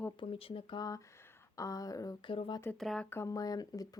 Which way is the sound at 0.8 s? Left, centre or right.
Left.